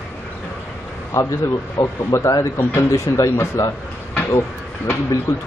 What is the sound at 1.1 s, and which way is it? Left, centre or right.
Speech, left.